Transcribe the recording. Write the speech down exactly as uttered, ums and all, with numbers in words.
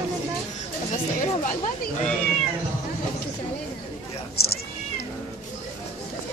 بصورها مع هذه.